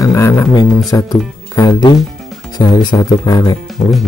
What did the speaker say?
Anak-anak minum satu kali sehari satu kali.